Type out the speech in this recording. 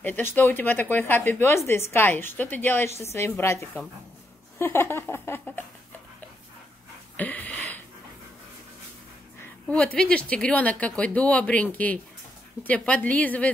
Это что у тебя такой happy birthday, Sky? Что ты делаешь со своим братиком? Вот, видишь, тигренок какой добренький. Тебе подлизывает.